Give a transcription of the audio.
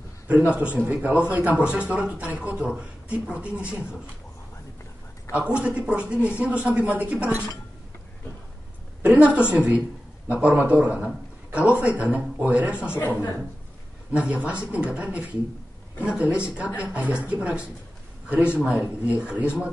Πριν αυτό συμβεί, καλό θα ήταν, προσέξτε τώρα το τραγικότερο, τι προτείνει η Σύνθος. Ακούστε τι προτείνει η Σύνθος σαν ποιμαντική πράξη. Πριν αυτό συμβεί, να πάρουμε τα όργανα, καλό θα ήταν ο ιερέας του νοσοκομείου να διαβάσει την κατάλληλη ευχή ή να τελέσει κάποια αγιαστική πράξη. Χρήσμα.